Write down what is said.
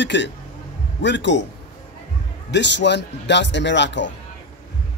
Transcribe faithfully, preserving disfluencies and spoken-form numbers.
Wilco, this one does a miracle.